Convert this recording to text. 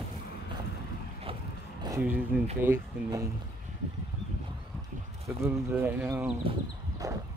She was losing faith in me. But little did I know.